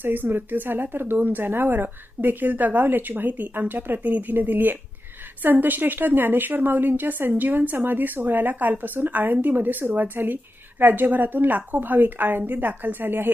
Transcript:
मृत्यू झाला, तर दोन जनावरं देखील दगावल्याची माहिती आमच्या प्रतिनिधीनं दिली आहे. संतश्रेष्ठ ज्ञानेश्वर माऊलींच्या संजीवन समाधी सोहळ्याला कालपासून आळंदीमध्ये सुरुवात झाली. राज्यभरातून लाखो भाविक आळंदीत दाखल झाले आहेत.